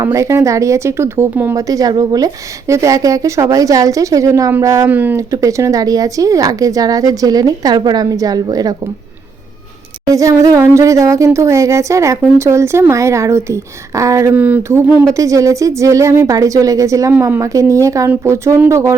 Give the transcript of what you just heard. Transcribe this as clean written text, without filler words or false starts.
আমরা এখানে দাঁড়িয়ে আছি একটু ধূপ মোমবাতি জ্বালবো বলে, যেহেতু একে একে সবাই জ্বালছে সেই জন্য আমরা একটু পেছনে দাঁড়িয়ে আছি। আগে যারা আছে জ্বেলে নিক, তারপর আমি জ্বালবো এরকম। এই যে আমাদের অঞ্জলি দেওয়া কিন্তু হয়ে গেছে, আর এখন চলছে মায়ের আরতি। আর ধূপ মোমবাতি জ্বেলেছি, জ্বেলে আমি বাড়ি চলে গেছিলাম মাম্মাকে নিয়ে, কারণ প্রচণ্ড গরম।